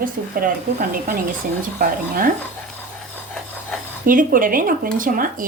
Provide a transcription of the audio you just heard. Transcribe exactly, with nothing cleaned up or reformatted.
சூப்பராக இருக்கும். கண்டிப்பாக நீங்கள் செஞ்சு பாருங்கள். இது கூடவே நான் கொஞ்சமாக